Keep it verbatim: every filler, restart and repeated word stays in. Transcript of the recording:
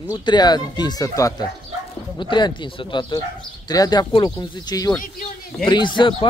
Nu trebuia întinsă toată. Nu trebuia întinsă toată. Trebuia de acolo, cum zice Ion. Prinsă.